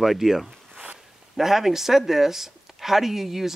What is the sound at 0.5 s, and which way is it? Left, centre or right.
Zipper, right.